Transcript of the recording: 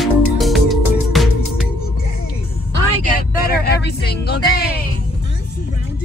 I get better every single day.